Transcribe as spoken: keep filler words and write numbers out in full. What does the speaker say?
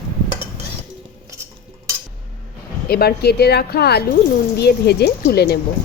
এবার কেটে রাখা আলু নুন দিয়ে ভেজে তুলে নেব।